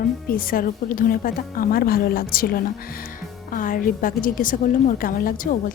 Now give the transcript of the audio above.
পিৎজার উপরে ধনেপাতা আমার ভালো লাগছিল না। আর রিব্বাকে জিজ্ঞাসা করলাম ওর কেমন লাগছে, ও বলছে।